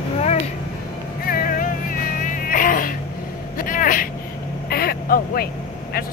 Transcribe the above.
Oh, wait. That's a